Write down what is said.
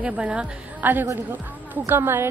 के बना। आ देखो देखो, फूका मारे।